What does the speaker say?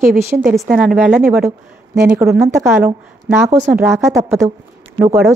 ఈ విషయం తెలిస్తే నన్ను వెళ్ళనివ్వడు. నేను ఇక్కడ ఉన్నంతకాలం నా కోసం రాక తప్పదు. నువ్వు గొడవ.